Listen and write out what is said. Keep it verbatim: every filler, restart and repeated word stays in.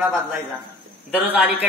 बदलायचा. दररोज अलीकडे.